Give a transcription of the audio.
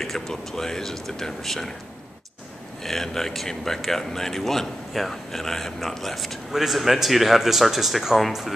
A couple of plays at the Denver Center. And I came back out in 91. Yeah. And I have not left. What has it meant to you to have this artistic home for